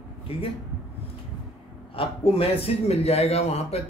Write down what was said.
ठीक है, आपको मैसेज मिल जाएगा वहाँ पे।